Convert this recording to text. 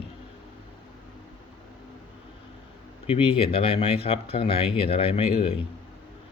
พี่ๆเห็นอะไรไหมครับ ข้างในเห็นอะไรไหมเอ่ย